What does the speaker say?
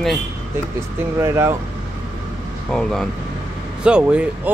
Take this thing right out. Hold on. So we